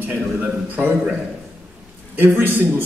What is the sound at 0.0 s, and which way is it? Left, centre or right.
Speech, right.